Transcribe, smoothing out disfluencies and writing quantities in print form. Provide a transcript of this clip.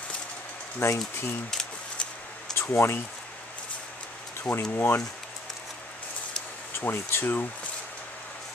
19, 20, 21, 22.